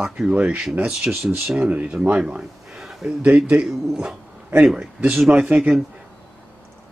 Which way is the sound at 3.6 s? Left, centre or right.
Centre.